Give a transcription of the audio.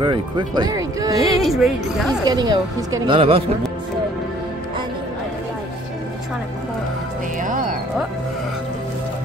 Very quickly. Very good. Yeah, he's ready to go. He's getting None of us would. And like trying to crawl. They are. Oh.